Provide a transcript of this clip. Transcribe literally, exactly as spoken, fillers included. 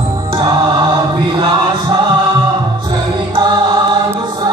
Abhilasha.